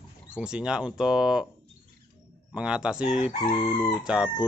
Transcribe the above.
Fungsinya untuk mengatasi bulu cabut.